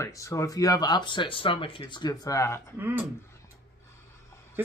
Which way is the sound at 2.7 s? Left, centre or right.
Centre.